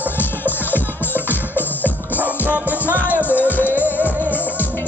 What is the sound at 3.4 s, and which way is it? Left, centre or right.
Music, left.